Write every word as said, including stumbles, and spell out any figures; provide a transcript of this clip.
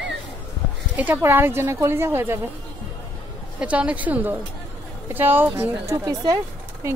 এটা পরে আরেকজনের কলিজা হয়ে যাবে। এটা অনেক সুন্দর, এটাও টু পিসের।